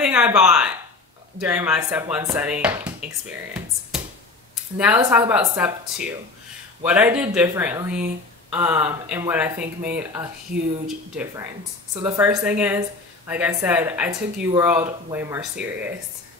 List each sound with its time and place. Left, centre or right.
0.0 s speech: centre
11.1 s speech: centre